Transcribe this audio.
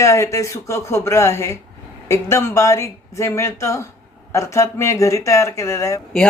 आहे ते सुकं खोबरं आहे, एकदम बारीक जे मिळतं, अर्थात मी हे घरी तयार केलेलं आहे. ह्या.